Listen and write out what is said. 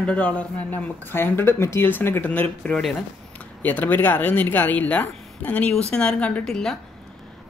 $500 തന്നെ നമുക്ക് 500 മെറ്റീരിയൽസ് തന്നെ കിട്ടുന്നൊരു പരിപാടിയാണ്. എത്ര പേർക്ക് അറിയുമെന്ന് എനിക്കറിയില്ല, അങ്ങനെ യൂസ് ചെയ്യുന്ന ആരും കണ്ടിട്ടില്ല.